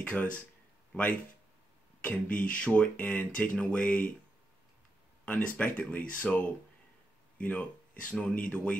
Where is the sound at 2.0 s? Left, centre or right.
Centre.